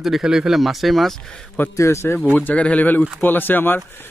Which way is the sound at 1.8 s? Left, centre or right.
Left.